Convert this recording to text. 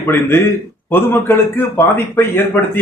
பொழிந்து பொதுமக்களுக்கு பாதிப்பை ஏற்படுத்திய.